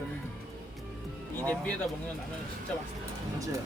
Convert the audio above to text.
이 냄비에다 먹는 라면 진짜 맛있다. 진짜.